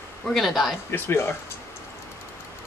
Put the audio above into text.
We're gonna die. Yes, we are.